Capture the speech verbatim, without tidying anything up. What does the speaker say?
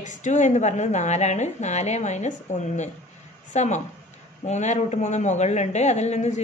X to എന്ന് പറഞ്ഞത് നാലാണ്, നാല് മൈനസ് ഒന്ന് സമം മൂന്ന് റൂട്ട് മൂന്ന് മുകളിലുണ്ട്, അതിൽ നിന്ന്.